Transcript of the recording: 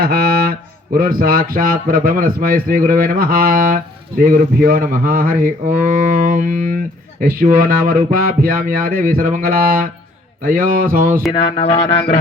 గురుర్సాక్షాత్ పరబ్రహ్మ తస్మై శ్రీ గురవే నమః. శ్రీ గురుభ్యో నమః. హరి ఓం. యశో నామ రూపాభ్యాం యా దేవి సర్వమంగళ తయో సంసీనా నవానాం.